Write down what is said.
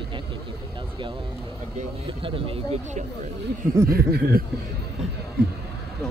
Epic if it does go on again. That'd be a good shot, really.